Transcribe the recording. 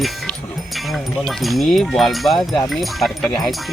শোনো, হ্যাঁ বলো। তুমি বলবা যে আমি সরকারি হাই স্কুল।